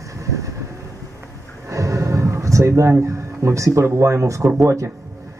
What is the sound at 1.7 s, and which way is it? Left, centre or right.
Music, right.